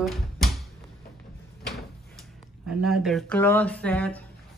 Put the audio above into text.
Another closet.